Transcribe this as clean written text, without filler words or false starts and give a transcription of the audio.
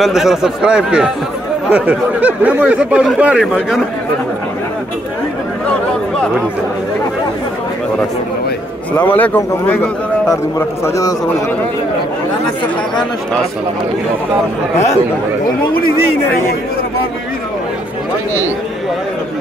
د سره سبسکرایب کړئ. نه مو زه باروبار یم کنه. السلام علیکم. کار دې مبارک. ساجد سره. السلام علیکم.